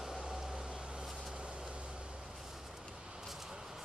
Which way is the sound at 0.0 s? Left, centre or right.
Right.